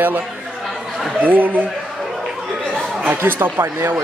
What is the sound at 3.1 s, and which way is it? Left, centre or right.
Speech, right.